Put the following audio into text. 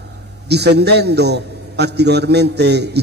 Difendendo particolarmente i